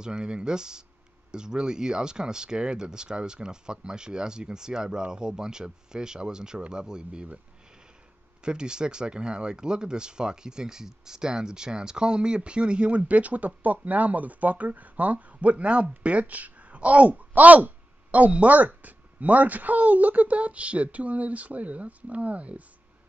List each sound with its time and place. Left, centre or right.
0.0 s speech: centre
8.5 s speech: centre